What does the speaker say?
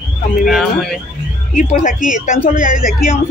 Está muy bien, ¿no? Muy bien. Y pues aquí, tan solo ya desde aquí vamos.